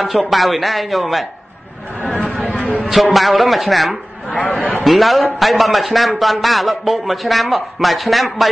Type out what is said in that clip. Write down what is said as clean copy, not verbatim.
ឈប់បៅឯណាញោមហ៎ឈប់បៅទៅមួយឆ្នាំនៅហើយបើមួយឆ្នាំមិនទាន់បានឥឡូវបូកមួយឆ្នាំមួយឆ្នាំ។